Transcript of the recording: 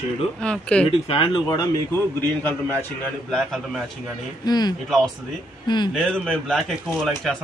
Shade. వీటికి ఫ్యాన్లు కూడా మీకు green colour matching అని, black colour matching అని ఇట్లా వస్తుంది. లేదు, మేము బ్లాక్ ఎక్కువ లైక్ చేస్తాం.